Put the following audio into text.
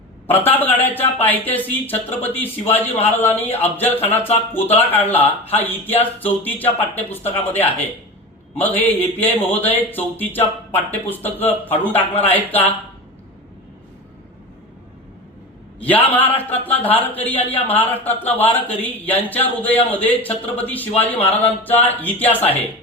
प्रतापगडाच्या पायथ्याशी छत्रपती शिवाजी महाराजांनी अफजल खानाचा कोतळा काढला, हा इतिहास चौथीच्या पाठ्यपुस्तकामध्ये आहे. मग हे एपीआय महोदय चौथीच्या पाठ्यपुस्तक फाडून टाकणार आहेत का? या महाराष्ट्रातला धारकरी आणि या महाराष्ट्रातला वारकरी यांच्या हृदयामध्ये छत्रपती शिवाजी महाराजांचा इतिहास आहे.